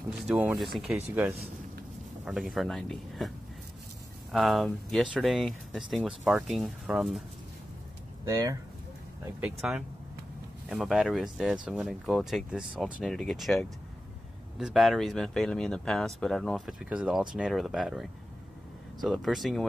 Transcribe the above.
I'm just doing one just in case you guys are looking for a 90. Yesterday, this thing was sparking from there, like big time, and my battery is dead, so I'm gonna go take this alternator to get checked. This battery's been failing me in the past, but I don't know if it's because of the alternator or the battery. So the first thing you